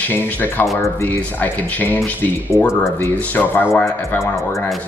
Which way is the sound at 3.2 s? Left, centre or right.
Left.